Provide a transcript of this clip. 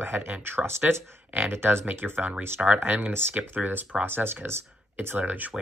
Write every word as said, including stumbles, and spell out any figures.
Ahead and trust it, and it does make your phone restart. I am gonna skip through this process because it's literally just way